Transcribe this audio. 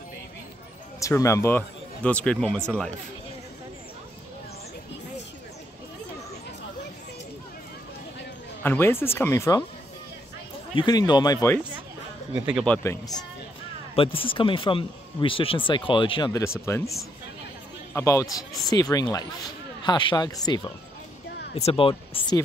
To remember those great moments in life. And where is this coming from? You can ignore my voice. You can think about things. But this is coming from research in psychology and other disciplines about savoring life. Hashtag savor. It's about savoring.